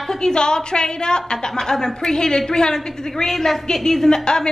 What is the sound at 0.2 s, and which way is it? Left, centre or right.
A woman's voice, left.